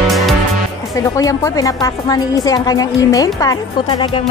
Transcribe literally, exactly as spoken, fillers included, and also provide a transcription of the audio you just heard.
Kasalukuyan po, pinapasok na ni Isay ang kanyang email para po talagang